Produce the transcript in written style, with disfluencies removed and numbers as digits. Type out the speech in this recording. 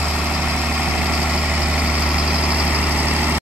(no speech)